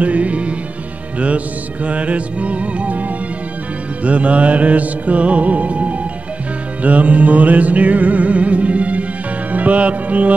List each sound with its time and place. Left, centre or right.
0.0 s music: right